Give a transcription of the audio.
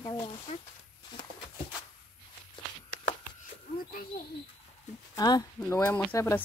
Ah, lo voy a mostrar, pero.